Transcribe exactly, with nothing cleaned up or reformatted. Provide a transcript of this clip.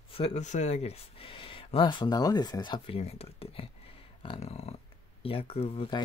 それ、それだけです。まあそんなもんですね、サプリメントってね。あの、医薬部外。